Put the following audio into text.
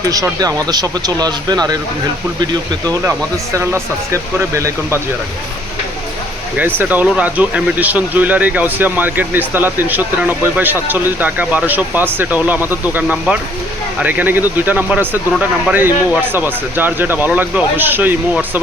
Screenshot দিয়ে আমাদের শপে চলে আসবেন। আর এরকম হেল্পফুল ভিডিও পেতে হলে আমাদের চ্যানেলটা সাবস্ক্রাইব করে বেল আইকন বাজিয়ে রাখবেন। গাইস, এটা হলো Raju imitation jewellery, Gausia market, নিচতলা, 393/47, ঢাকা 1205। এটা হলো আমাদের দোকান নাম্বার। আর এখানে কিন্তু দুইটা নাম্বার আছে, দুটোটা নাম্বারে ইমো হোয়াটসঅ্যাপ আছে। যার যেটা ভালো লাগবে অবশ্যই ইমো হোয়াটসঅ্যাপ।